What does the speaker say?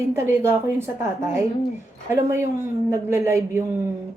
Din talaga ako yung sa tatay. Alam mo yung nagla-live yung